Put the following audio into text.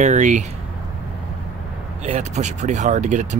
You have to push it pretty hard to get it to